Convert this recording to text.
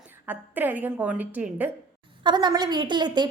അത്രയധികം ക്വാണ്ടിറ്റി ഉണ്ട്. അപ്പം നമ്മൾ വീട്ടിലെത്തി.